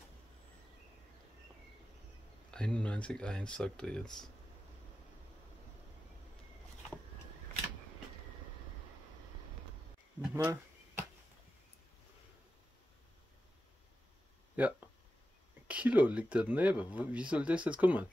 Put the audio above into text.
91,1 sagt er jetzt. Nochmal. Ja. Kilo liegt da daneben. Wie soll das jetzt kommen?